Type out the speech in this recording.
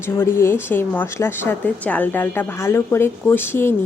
ঝরিয়ে সেই মশলার সাথে চাল ডালটা ভালো করে কষিয়ে নিয়ে।